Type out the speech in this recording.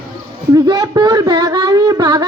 Vijayapura, Belagavi.